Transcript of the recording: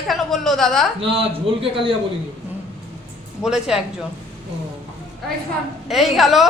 কেন বললো দাদা? না, ঝোলকে কালিয়া বলিনি। বলেছে একজন। ও। এই গেল।